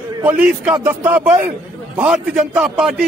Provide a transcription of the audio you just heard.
Police का दस्ता बल भारतीय जनता पार्टी।